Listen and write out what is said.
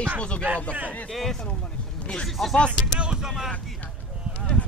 Is mozogj a labda felé. És a passz!